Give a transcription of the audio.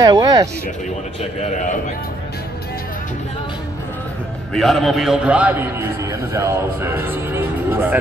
Yeah, Wes. You definitely want to check that out. The Automobile Driving Museum is also.